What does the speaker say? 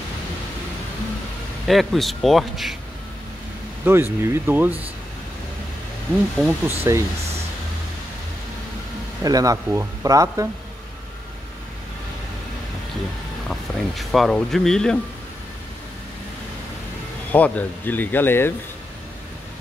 EcoSport 2012 1.6. Ela é na cor prata. Aqui à frente, farol de milha, roda de liga leve.